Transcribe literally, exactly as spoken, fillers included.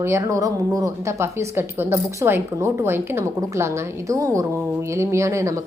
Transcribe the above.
இரநூறுவா முந்நூறுவா இந்தாப்பா ஃபீஸ் கட்டிக்கோ, இந்த புக்ஸ் வாங்கிக்கோ, நோட்டு வாங்கிக்கோ நம்ம கொடுக்கலாங்க. இதுவும் ஒரு எளிமையான நம்ம.